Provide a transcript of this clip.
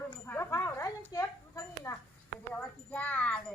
เดี๋ยวข้าวได้ยังเจ็บอยู่ทางนี้นะ เดี๋ยวว่าสิย่าเลย